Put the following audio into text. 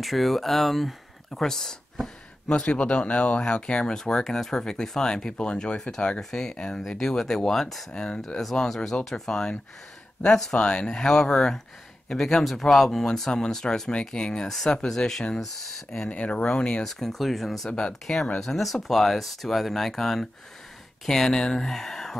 True. Of course, most people don't know how cameras work, and that's perfectly fine. People enjoy photography, and they do what they want, and as long as the results are fine, that's fine. However, it becomes a problem when someone starts making suppositions and erroneous conclusions about cameras, and this applies to either Nikon, Canon, or